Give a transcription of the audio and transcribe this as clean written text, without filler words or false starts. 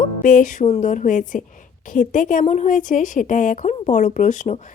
বেশ সুন্দর হয়েছে। খেতে কেমন হয়েছে সেটাই এখন বড় প্রশ্ন।